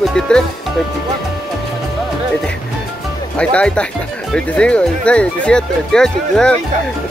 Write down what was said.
23, 24, 25, ahí está, ahí está, ahí está. 25, 26, 27, 28, 29.